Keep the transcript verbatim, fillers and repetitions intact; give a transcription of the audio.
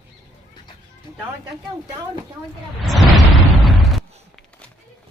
ઉતાવળ કર કે ઉતાવળ ઉતાવળ કર.